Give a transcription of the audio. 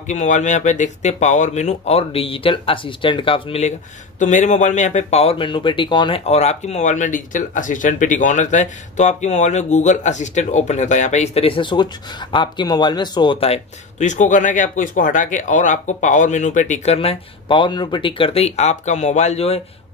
आपके मोबाइल में यहाँ पे देख सकते हैं पावर मेनू और डिजिटल असिस्टेंट का ऑप्शन मिलेगा। तो मेरे मोबाइल में यहाँ पे पावर मेनू पे टिक ऑन है और आपके मोबाइल में डिजिटल असिस्टेंट पे टिक ऑन रहता है। तो आपके मोबाइल में Google assistant open होता है। यहाँ पे इस तरीके से कुछ आपके मोबाइल में शो होता है। तो इसको करना है कि आपको इसको हटा के और आपको पावर मेनू पे टिक करना है। पावर मेनू पे टिक करते ही आपका मोबाइल जो है